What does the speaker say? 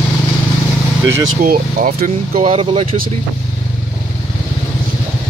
Does your school often go out of electricity?